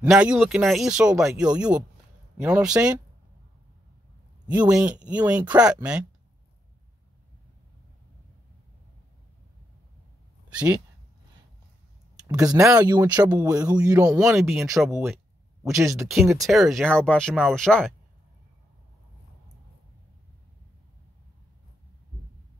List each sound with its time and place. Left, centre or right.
0.0 s speech: centre
4.5 s speech: centre
12.3 s speech: centre
14.2 s speech: centre